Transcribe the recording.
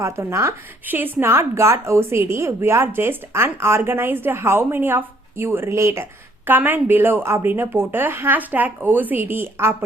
பார்த்தோம்னா, "She's not got OCD, we are just unorganised, how many of you relate, comment below" அப்படின்னு போட்டு #OCD.